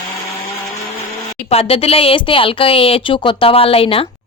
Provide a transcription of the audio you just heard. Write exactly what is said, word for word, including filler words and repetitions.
ఈ పద్ధతిలో వేస్తే అల్క వేయచ్చు కొత్త వాళ్ళైనా.